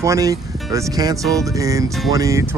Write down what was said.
It was canceled in 2020.